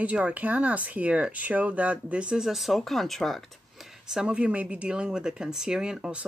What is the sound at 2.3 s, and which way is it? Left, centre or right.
Speech, centre.